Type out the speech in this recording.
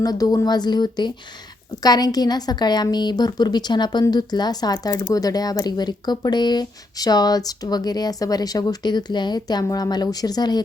2 वाजले होते, कारण की ना सकाळी आम्ही भरपूर बिछाना पण धुतला, 7-8 गोदड्या, बारीक बारीक कपडे, शॉर्ट्स वगैरे असं बऱ्याचशा गोष्टी धुतल्या आहेत, त्यामुळं आम्हाला उशीर झाला. हे.